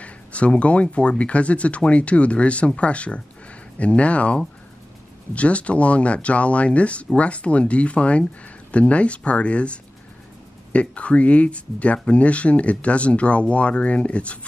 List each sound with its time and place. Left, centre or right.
0.0 s speech: centre